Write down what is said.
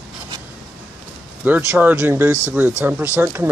They're charging basically a 10% commission.